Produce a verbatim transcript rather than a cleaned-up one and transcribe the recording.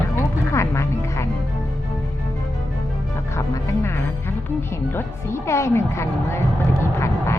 โอ้เพิ่งผ่านมาหนึ่งคัน เราขับมาตั้งนานแล้วนะคะเราเพิ่งเห็นรถสีแดงหนึ่งคันเมื่อเมื่อกี้ผ่านไป